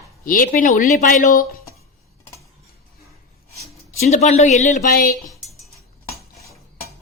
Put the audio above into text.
వేపిన ఉల్లిపాయలు, చింతపండు, ఎల్లుల్లిపాయ.